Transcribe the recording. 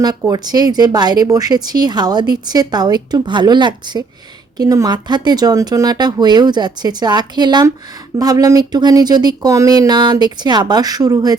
করছে। এই যে বাইরে বসেছি, হাওয়া দিচ্ছে, তাও একটু ভালো লাগছে, কিন্তু মাথাতে যন্ত্রণাটা হয়েও যাচ্ছে। চা খেলাম, ভাবলাম একটুখানি যদি কমে, না দেখছি আবার শুরু হয়েছে।